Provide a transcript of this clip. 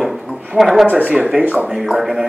Once I see a face, I'll maybe recognize.